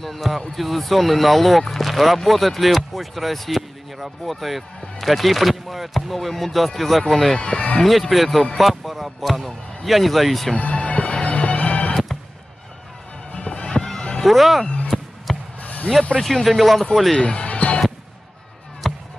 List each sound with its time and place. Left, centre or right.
0.0 s speech: centre
7.3 s speech: left
7.8 s speech: centre
10.5 s music: left
13.3 s music: left
14.2 s speech: centre
14.9 s basketball bounce: centre
15.6 s a sound: left
16.4 s speech: centre
17.2 s speech: left
17.5 s music: left
18.8 s a sound: centre